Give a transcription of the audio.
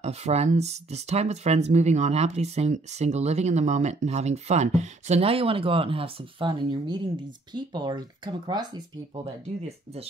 Friends, this time with friends, moving on, happily single, living in the moment, and having fun. So now you want to go out and have some fun, and you're meeting these people, or you come across these people that do this.